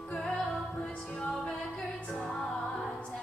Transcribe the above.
Girl, put your records on.